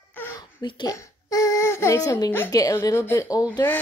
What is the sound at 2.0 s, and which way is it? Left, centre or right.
Speech, left.